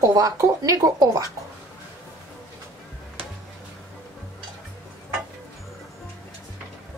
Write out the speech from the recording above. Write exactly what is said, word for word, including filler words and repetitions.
Ovako, nego ovako.